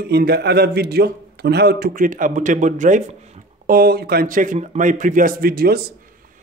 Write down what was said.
In the other video on how to create a bootable drive, or you can check in my previous videos.